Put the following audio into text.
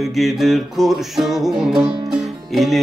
Sevgidir kurşunum.